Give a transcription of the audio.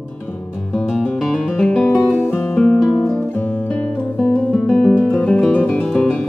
(no speech)